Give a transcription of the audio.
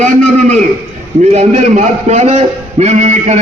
ఉన్నారు. మీరందరూ మార్చుకోవాలి. మేము ఇక్కడ.